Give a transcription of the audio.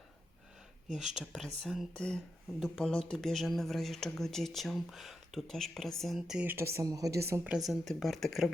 Jeszcze prezenty. Dupoloty bierzemy w razie czego dzieciom. Tu też prezenty. Jeszcze w samochodzie są prezenty. Bartek robi.